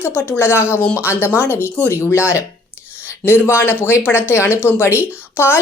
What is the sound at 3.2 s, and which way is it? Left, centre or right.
Speech, left.